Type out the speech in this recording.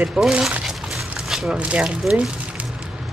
Pas, là. Je vais regarder.